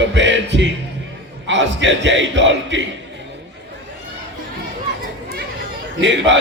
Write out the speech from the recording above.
পেয়েছি। আজকে যেই দলটি নির্বাচন।